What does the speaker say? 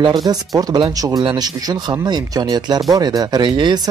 Ularda sport bilan shug'ullanish uchun hamma imkoniyatlar bor edi. Reya esa.